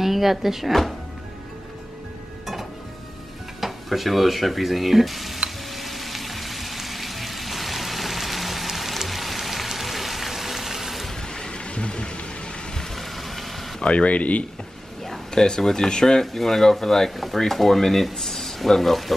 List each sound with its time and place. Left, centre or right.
0.0 s speech: centre
3.6 s speech: centre
5.7 s frying: centre
11.1 s a sound: centre
12.7 s vehicle: centre
13.8 s speech: left
15.0 s speech: centre
16.3 s speech: centre